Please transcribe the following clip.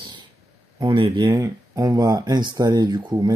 On est bien. On va installer du coup.